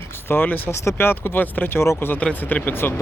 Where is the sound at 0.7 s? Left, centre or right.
Left.